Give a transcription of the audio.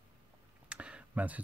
Mens vi